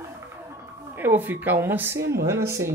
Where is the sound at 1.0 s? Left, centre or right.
Right.